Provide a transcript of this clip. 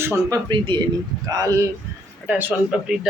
শনপাপড়ি দিয়ে নিই। কাল একটা শনপাপড়ির।